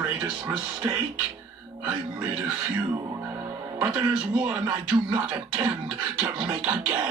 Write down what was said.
Greatest mistake? I've made a few, but there is one I do not intend to make again.